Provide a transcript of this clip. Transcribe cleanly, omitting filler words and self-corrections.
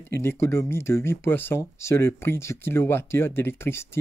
Une économie de 8% sur le prix du kilowattheure d'électricité.